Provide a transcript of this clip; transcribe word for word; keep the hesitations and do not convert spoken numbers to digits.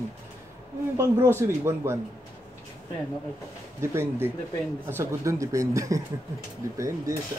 Yung pang grocery, buwan-buwan. Ayan, okay po. Depende. Depende. Ang sagot dun, depende. Depende sa